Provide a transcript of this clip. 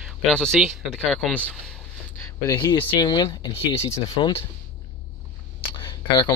You can also see that the car comes with a heated steering wheel and heated seats in the front. Car comes